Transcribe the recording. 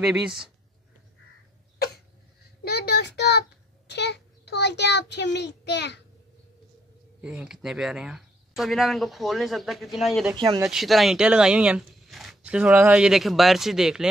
Babies. तो दोस्तों आपसे थोड़े आपसे मिलते हैं। ये कितने प्यारे हैं। तो अभी ना मैं इनको खोल नहीं सकता क्योंकि ना ये देखिए हमने अच्छी तरह ईंटें लगाई हुई हैं, इसलिए थोड़ा सा ये देखिए बाहर से देख लें।